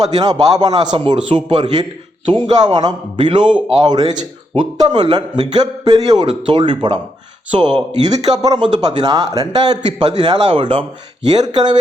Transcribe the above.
பார்த்தீங்கன்னா பாபநாசம் ஒரு super hit, Thoongavanam below average, Uttama Villain மிகப்பெரிய ஒரு தோல்வி படம். ஸோ இதுக்கப்புறம் வந்து பார்த்தீங்கன்னா 2017 வருடம் ஏற்கனவே